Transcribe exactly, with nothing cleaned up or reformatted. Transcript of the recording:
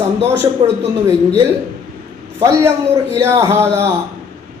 സന്തോഷപ്പെടുത്തുന്നുവെങ്കിൽ, ഫൽയൻളുർ ഇലാ ഹാദാ.